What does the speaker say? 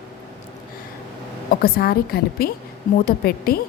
ఒకసారి కలిపి మూత పెట్టి.